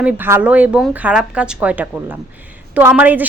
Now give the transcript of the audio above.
আমি ভালো এবং খারাপ কাজ কয়টা করলাম। তো আমার এই যে।